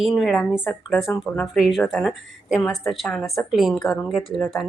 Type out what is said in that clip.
3 वेळा मी सगळं संपूर्ण फ्रीज होतं ना ते मस्त छान असं क्लीन करून घेतलेलं होतं. आणि